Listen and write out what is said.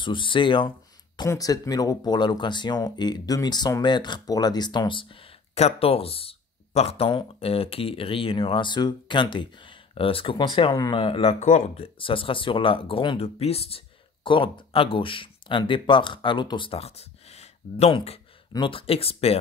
Sous C1, 37 000 euros pour la location et 2100 mètres pour la distance. 14 partants qui réunira ce quinté. Ce qui concerne la corde, ça sera sur la grande piste, corde à gauche, un départ à l'autostart. Donc, notre expert.